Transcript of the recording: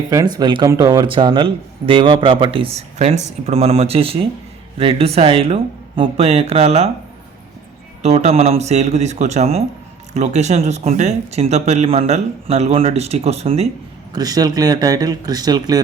Friends, welcome to our channel Deva Properties. Friends, ఇప్పుడు మనం వచ్చేసి రెడ్ సాయిలు 30 ఎకరాల తోట మనం సేల్కు తీసుకొచ్చాము. లొకేషన్ చూసుకుంటే చింతపల్లి మండల్, నల్గొండ డిస్టిక్ వస్తుంది. Crystal clear title, crystal clear.